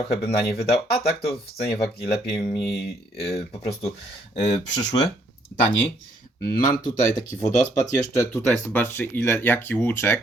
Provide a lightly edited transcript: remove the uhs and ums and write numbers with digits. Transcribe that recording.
Trochę bym na nie wydał, a tak to w cenie wagi lepiej mi po prostu przyszły, taniej. Mam tutaj taki wodospad jeszcze, tutaj zobaczcie, jaki łuczek.